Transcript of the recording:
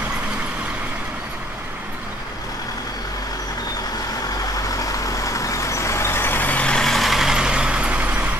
(no speech)